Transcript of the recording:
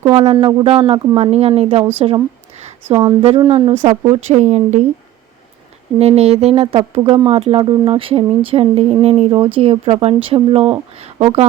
చేసుకోవాలన్నా కూడా నాకు మనీ అనేది అవసరం. సో అందరూ నన్ను సపోర్ట్ చేయండి. నేను ఏదైనా తప్పుగా మాట్లాడున్నా క్షమించండి. నేను ఈరోజు ఈ ప్రపంచంలో ఒక